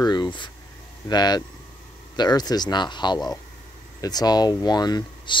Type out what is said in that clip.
Prove that the earth is not hollow. It's all one.